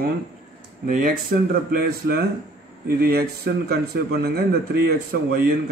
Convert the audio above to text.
இந்த எக்ஸ்ன்ற பிளேஸில் இது எக்ஸ்ன்னு கன்சிடர் பண்ணுங்க, இந்த 3xஐ ஒய்ன்னு.